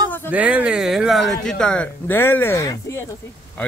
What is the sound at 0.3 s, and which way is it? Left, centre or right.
A man's voice, centre.